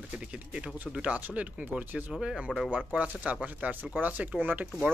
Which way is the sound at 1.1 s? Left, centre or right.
Right.